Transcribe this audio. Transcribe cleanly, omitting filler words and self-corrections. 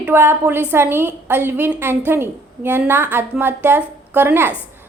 टिटवाळा पोलिसांनी अल्विन अँथनी यांना आत्महत्या करण्यास.